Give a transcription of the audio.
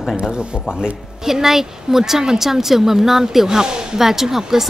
Ngành giáo dục của Quảng Ninh. Hiện nay, 100% trường mầm non, tiểu học và trung học cơ sở.